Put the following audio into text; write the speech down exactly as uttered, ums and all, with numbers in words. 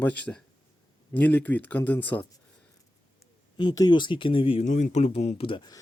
Бачите? Не ліквід, конденсат. Ну, ти його скільки не вію, ну він по-любому буде.